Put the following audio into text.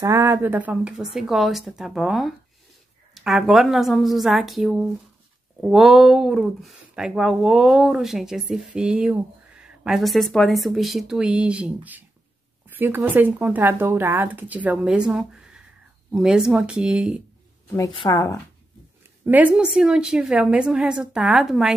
Sabe, ou da forma que você gosta, tá bom? Agora, nós vamos usar aqui o ouro, tá igual o ouro, gente, esse fio. Mas vocês podem substituir, gente. O fio que vocês encontrar dourado, que tiver o mesmo aqui, como é que fala? Mesmo se não tiver o mesmo resultado, mas